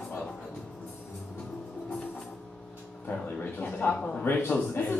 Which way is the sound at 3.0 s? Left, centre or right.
Left.